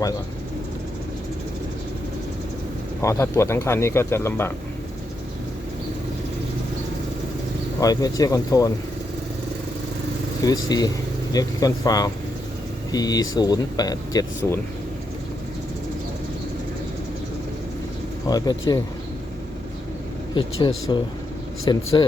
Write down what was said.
ไว้ก่อน อ๋อถ้าตรวจทั้งคันนี้ก็จะลำบาก Oil Pressure Control QC Electrical Fault P0870 Oil Pressure Sensor.